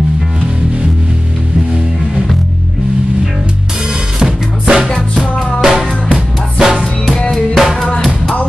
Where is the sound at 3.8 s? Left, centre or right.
Centre.